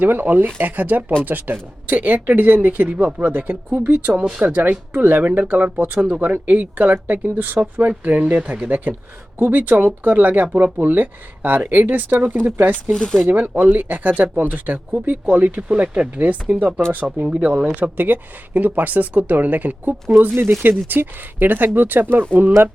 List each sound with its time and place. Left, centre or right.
0.0 s speech: right
12.9 s speech: centre
13.6 s speech: right
15.7 s speech: centre
16.1 s speech: right
20.1 s speech: right